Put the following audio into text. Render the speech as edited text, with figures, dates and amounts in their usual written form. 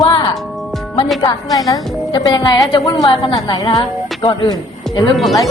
ว่า บรรยากาศข้างในนั้นจะเป็นยังไงและจะวุ่นวายขนาดไหนนะคะก่อนอื่นอย่าลืมกดไลค์